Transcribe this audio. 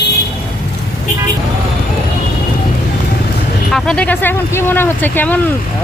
আপনাদের কাছে এখন কি মনে হচ্ছে, কেমন?